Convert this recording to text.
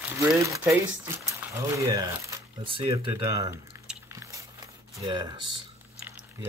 Rib tasty. Oh yeah. Let's see if they're done. Yes.